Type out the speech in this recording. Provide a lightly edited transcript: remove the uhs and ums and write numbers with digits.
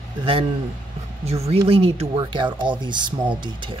then you really need to work out all these small details.